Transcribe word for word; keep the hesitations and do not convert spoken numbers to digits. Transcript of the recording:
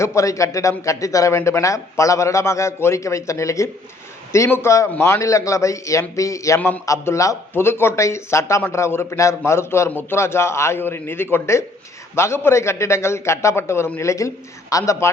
வகுப்பறை கட்டிடம் கட்டித்தர வேண்டுமென பல வருடமாக கோரிக்கை வைத்த நிலையில் திமுக மாநிலங்களவை MP M M Abdullah, Pudukkottai சட்டமன்ற உறுப்பினர் மருத்துவர் முத்துராஜா ஆகியோரின் நிதி கொண்டு வகுப்பறை கட்டிடங்கள் கட்டப்பட்டு வரும் நிலையில் அந்த பணி.